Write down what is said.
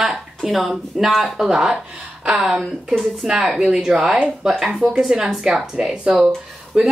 You know, not a lot, because it's not really dry, but I'm focusing on scalp today. So we're